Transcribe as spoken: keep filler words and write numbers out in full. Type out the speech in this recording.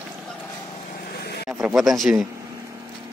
Berpotensi ini.